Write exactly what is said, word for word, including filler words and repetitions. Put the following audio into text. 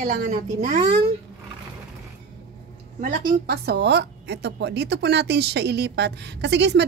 Kailangan natin ng malaking paso. Ito po. Dito po natin siya ilipat. Kasi guys,